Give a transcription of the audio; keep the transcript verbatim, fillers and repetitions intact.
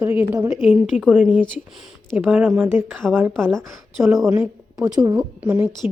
কিন্তু আমরা এন্ট্রি করে নিয়েছি। এবার আমাদের খাবার পালা। চলো, অনেক প্রচুর মানে।